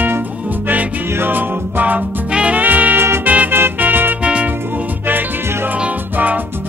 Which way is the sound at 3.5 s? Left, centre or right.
Right.